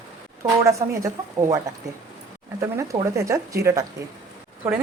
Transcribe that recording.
थोडासा मी ह्याच्यात ना ओवा टाकते. आता मी ना थोडं त्याच्यात जिरं टाकते. थोडे.